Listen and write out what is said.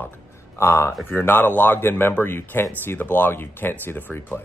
If you're not a logged in member, you can't see the blog, you can't see the free play.